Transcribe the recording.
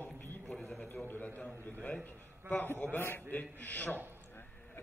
Pour les amateurs de latin ou de grec, par Robin des Champs.